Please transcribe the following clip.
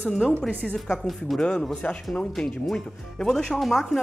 Você não precisa ficar configurando, você acha que não entende muito, eu vou deixar uma máquina.